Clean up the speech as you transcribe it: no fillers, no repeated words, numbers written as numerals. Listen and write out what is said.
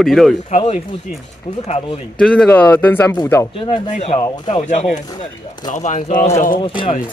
里乐园。卡多里附近，不是卡多里，就是那个登山步道，就那一条，我在我家后。老板说，小时候去那里。